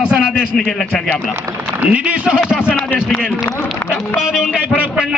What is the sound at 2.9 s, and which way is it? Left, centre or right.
Speech, left.